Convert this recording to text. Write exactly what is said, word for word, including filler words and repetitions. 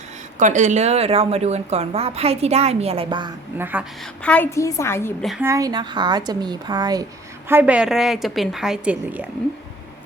ก่อนอื่นเลยเรามาดูกันก่อนว่าไพ่ที่ได้มีอะไรบ้างนะคะ ไพ่ที่สาหยิบให้นะคะจะมีไพ่ไพ่ใบแรกจะเป็นไพ่เจ็ดเหรียญ